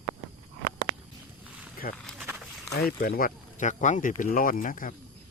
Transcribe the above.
ครับ ให้เปิดวัดจากกว้างที่เป็นร่อนนะครับ